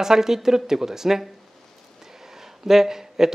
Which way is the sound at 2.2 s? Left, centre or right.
Centre.